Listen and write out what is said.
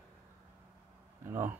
You know.